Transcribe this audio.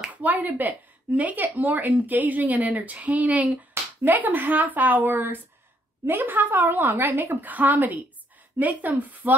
Quite a bit. Make it more engaging and entertaining. Make them half hours. Make them half hour long, right? Make them comedies. Make them fun.